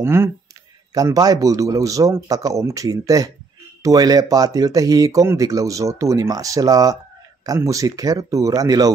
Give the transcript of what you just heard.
Kan Bible duh lo zawng taka awm thin te, tuai leh patil te hi kawng dik lo zawhtu ni mahsela kan hmusit kher tur a ni lo.